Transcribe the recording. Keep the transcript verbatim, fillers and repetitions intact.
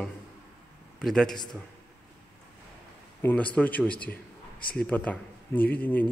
Предательство. У настойчивости слепота, невидение.